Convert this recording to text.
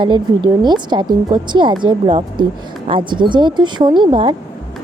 Video নিয়ে starting করছি আজকের ব্লগটি। আজকে যেহেতু শনিবার।